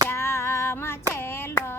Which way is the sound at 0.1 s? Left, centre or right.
Left.